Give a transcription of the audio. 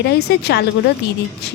রাইসের চালগুলো দিয়ে দিচ্ছি।